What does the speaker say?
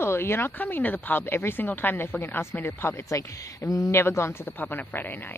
You're not coming to the pub. Every single time they fucking ask me to the pub, it's like, I've never gone to the pub on a Friday night.